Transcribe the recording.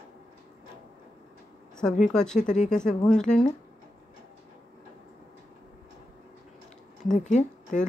सभी को अच्छी तरीके से भून लेंगे। देखिए तेल।